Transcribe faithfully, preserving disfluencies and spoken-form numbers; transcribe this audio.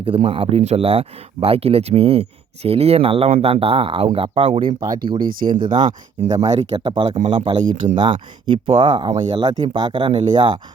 இருக்குதுமா அப்படின்னு சொல்ல, பாக்கியலட்சுமி செழிய நல்லவன் தான்டா, அவங்க அப்பா கூடயும் பாட்டி கூடயும் சேர்ந்து தான் இந்த மாதிரி கெட்ட பழக்கமெல்லாம் பழகிட்டு இருந்தான். இப்போ அவன் எல்லாத்தையும் பார்க்குறான் இல்லையா?